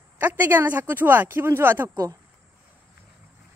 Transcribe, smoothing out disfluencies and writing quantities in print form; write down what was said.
깍대기 하나 자꾸 좋아. 기분 좋아 덥고.